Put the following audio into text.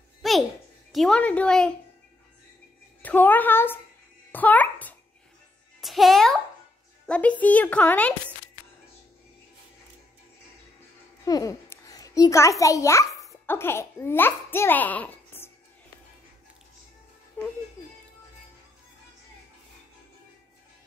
Wait, do you want to do a tour house part 2? Let me see your comments. You guys say yes? Okay, let's do it.